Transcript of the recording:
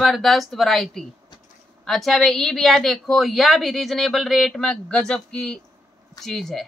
जबरदस्त वैरायटी। अच्छा वे, इब या देखो, या भी रीजनेबल रेट में गजब की चीज है।